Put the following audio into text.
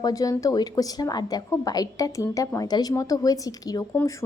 পর্যন্ত ওয়েট করছিলাম। আর দেখো বাইরটা 3:45 মতো হয়েছে, কীরকম।